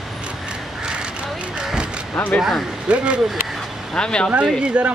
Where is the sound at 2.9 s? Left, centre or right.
Right.